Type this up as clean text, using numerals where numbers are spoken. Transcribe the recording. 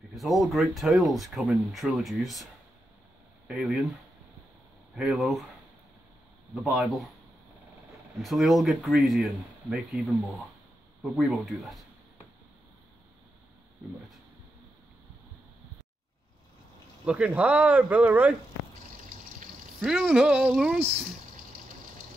Because all great tales come in trilogies. Alien, Halo, the Bible. Until they all get greedy and make even more. But we won't do that. We might. Looking high, Billy Ray. Feeling high, Lewis.